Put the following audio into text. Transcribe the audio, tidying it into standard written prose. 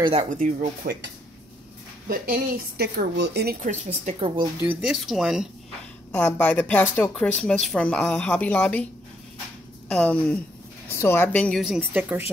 Share that with you real quick. But any Christmas sticker will do. This one by the Pastel Christmas from Hobby Lobby. So I've been using stickers.